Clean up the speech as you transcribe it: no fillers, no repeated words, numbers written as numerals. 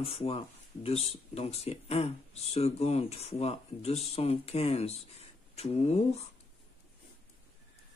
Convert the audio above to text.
Fois 2, donc c'est 1 seconde fois 215 tours.